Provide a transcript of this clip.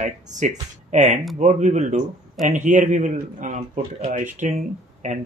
Like 6. And what we will do, and here we will put a string and